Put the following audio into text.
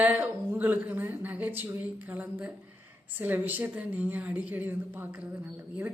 உங்களுக்குன்னு நகைச்சுவை கலந்த சில விஷயத்தை நீங்கள் அடிக்கடி வந்து பார்க்குறது நல்லது. எதுக்கு?